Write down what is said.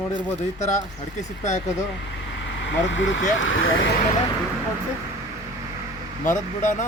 ನೋಡಿರ್ಬೋದು, ಈ ಥರ ಅಡಿಕೆ ಸಿಪ್ಪೆ ಹಾಕೋದು ಮರದ ಬುಡಕ್ಕೆ. ಈ ಒಣಗಿದ್ಮೇಲೆ ಕೊಟ್ಟು ಮರದ ಬುಡನ.